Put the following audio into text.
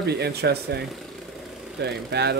Be interesting during battle.